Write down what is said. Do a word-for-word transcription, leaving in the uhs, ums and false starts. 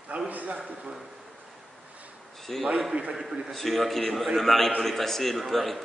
Ah oui, c'est ça. Tu sais, Le mari, il peut, il peut l'effacer. Celui qui est- le mari peut l'effacer, le père il